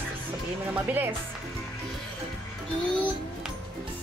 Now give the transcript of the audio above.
Sabihin mo na mabilis. E.